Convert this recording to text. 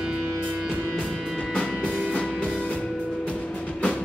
(no speech)